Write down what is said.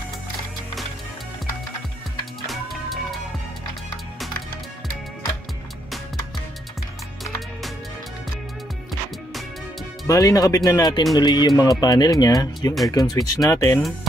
Bali, nakabit na natin uli yung mga panel niya, yung aircon switch natin.